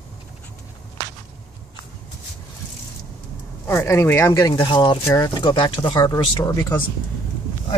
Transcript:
Alright, anyway, I'm getting the hell out of here. I have to go back to the hardware store because I